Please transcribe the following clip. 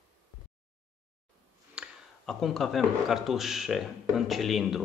Acum că avem cartușe în cilindru.